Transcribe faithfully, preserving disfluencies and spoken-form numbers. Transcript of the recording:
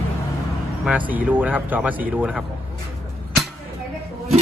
มาสี่รูนะครับ เจาะมาสี่รูนะครับ